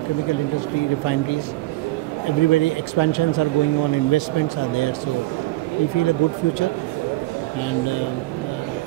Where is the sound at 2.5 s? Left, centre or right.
Left.